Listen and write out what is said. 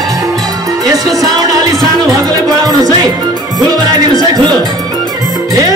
यसको साउन्ड अलि सानो भएकोले बढाउनुहोस् है, ठुलो बनाइदिनुहोस् है, ठुलो। ए।